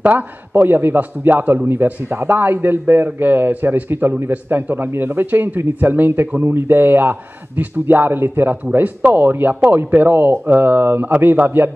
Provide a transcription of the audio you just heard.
Poi aveva studiato all'università ad Heidelberg, si era iscritto all'università intorno al 1900, inizialmente con un'idea di studiare letteratura e storia, poi però aveva